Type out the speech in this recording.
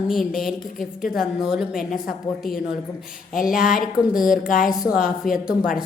നന്ദിയുണ്ട്. എനിക്ക് ഗിഫ്റ്റ് തന്നോലും എന്നെ സപ്പോർട്ട് ചെയ്യണോൽക്കും എല്ലാവർക്കും ദീർഘായുസ്സും ആഫിയത്തും.